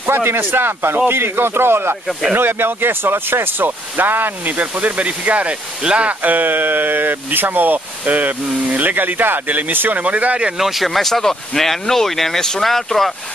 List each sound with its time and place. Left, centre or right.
0.0 s speech: right
2.3 s speech: right
9.9 s speech: right
10.6 s speech: centre